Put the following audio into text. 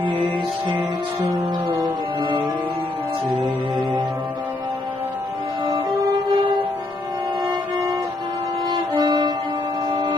এসেছ নিচে।